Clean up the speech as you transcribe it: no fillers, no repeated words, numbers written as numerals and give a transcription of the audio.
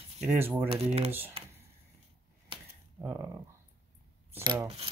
It is what it is. So.